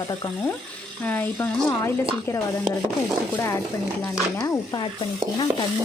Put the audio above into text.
வதக்கணும். இப்போ நம்ம ஆயிலில் சீக்கிரம் வதங்குறதுக்கு உப்பு கூட ஆட் பண்ணிக்கலாம். நீங்கள் உப்பு ஆட் பண்ணிக்கிட்டீங்கன்னா தண்ணி.